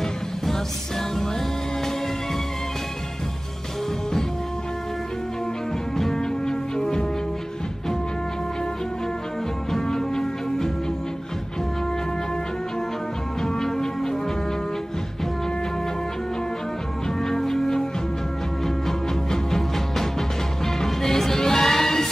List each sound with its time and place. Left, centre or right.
5.9 s music: centre
9.7 s music: centre
13.4 s music: centre
17.2 s music: centre
18.9 s music: centre